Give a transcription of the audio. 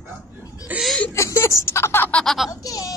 Stop. Okay.